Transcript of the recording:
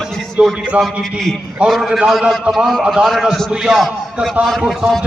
Security فراہم کیتی اور اوہناں دے نال نال تمام ادارے دا شکریہ۔ کرتارپور صاحب۔